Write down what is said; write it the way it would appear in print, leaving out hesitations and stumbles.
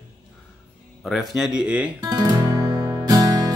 Refnya di E.